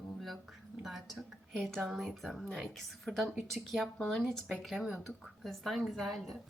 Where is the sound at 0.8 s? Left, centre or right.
Centre.